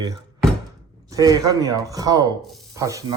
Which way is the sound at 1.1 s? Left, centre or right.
Centre.